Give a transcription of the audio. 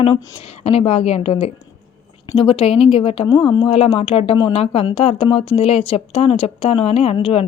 అని బాగి అంటుంది. నువ్వు ట్రైనింగ్ ఇవ్వటము, అమ్ము అలా మాట్లాడడము నాకు అంతా అర్థమవుతుందిలే, చెప్తాను చెప్తాను అని అంజు.